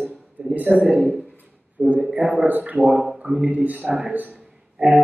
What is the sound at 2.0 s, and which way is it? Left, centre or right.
Speech, right.